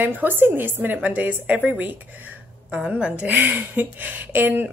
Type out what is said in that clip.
I'm posting these Minute Mondays every week on Monday in